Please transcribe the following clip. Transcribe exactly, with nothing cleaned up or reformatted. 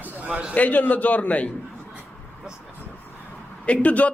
এই জন্য জ্বর নাই। একটু জ্বর।